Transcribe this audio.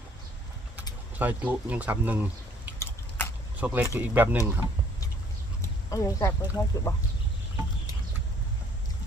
ซอยจุยังซ้ำหนึ่ง ซกเล็กก็อีกแบบหนึ่งครับ อันนี้แซ่บไปซอยจุบ่?